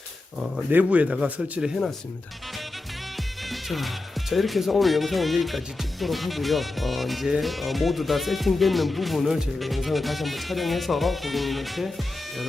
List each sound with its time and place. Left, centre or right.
0.7 s speech: right
3.5 s music: centre
4.3 s speech: centre